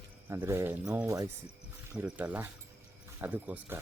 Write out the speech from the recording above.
ಅಂದರೆ no voice ಇರುತ್ತಲ್ಲ, ಅದಕ್ಕೋಸ್ಕರ.